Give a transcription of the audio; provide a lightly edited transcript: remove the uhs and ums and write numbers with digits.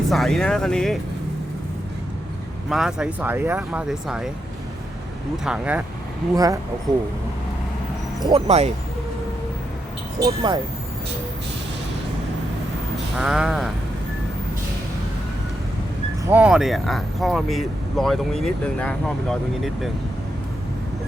ใสนะคันนี้ มาใสๆฮะมาใสๆดูถังฮะดูฮะโอ้โห โคตรใหม่ โคตรใหม่ ท่อเนี่ยท่อมีรอยตรงนี้นิดนึงนะท่อมีรอยตรงนี้นิดนึง